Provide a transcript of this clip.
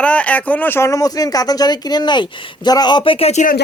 যারা এখনও স্বর্ণ মসলিন কাতান শাড়ি কিনেন নাই, যারা অপেক্ষায় ছিলেন।